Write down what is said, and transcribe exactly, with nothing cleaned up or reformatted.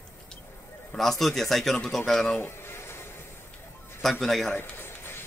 このアストルティア最強の武闘家のタンク投げ払い。